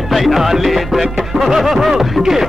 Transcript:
তাই আলে দেখে। কে।